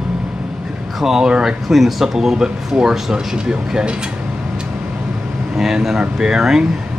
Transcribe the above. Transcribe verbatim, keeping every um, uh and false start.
Collar, I cleaned this up a little bit before, so it should be okay. And then our bearing.